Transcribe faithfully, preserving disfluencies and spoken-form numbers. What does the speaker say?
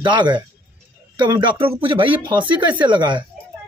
दाग है। तब हम डॉक्टर को पूछे, भाई ये फांसी कैसे लगा है?